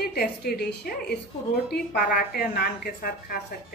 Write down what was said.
Tasty dish है। इसको रोटी, पराठे या नान के साथ खा सकते हैं।